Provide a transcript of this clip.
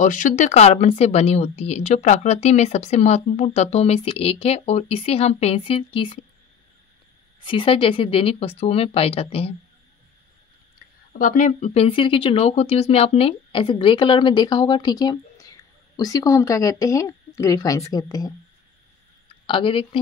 और शुद्ध कार्बन से बनी होती है, जो प्रकृति में सबसे महत्वपूर्ण तत्वों में से एक है और इसे हम पेंसिल की सीसा जैसे दैनिक वस्तुओं में पाए जाते हैं। अब आपने पेंसिल की जो नोक होती है उसमें आपने ऐसे ग्रे कलर में देखा होगा, ठीक है, उसी को हम क्या कहते हैं, ग्रेफाइंस कहते हैं। आगे देखते हैं।